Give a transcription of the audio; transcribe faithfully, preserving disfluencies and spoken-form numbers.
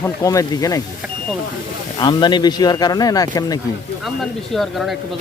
এখন কমের দিকে নাকি? একটু কমের দিকে। আমদানি বেশি হওয়ার কারণে না কেমনে কি? আমদানি বেশি হওয়ার কারণে একটু।